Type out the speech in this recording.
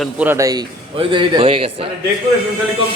পুরাটাই হয়ে গেছে। ডেকোরেশন খালি কম।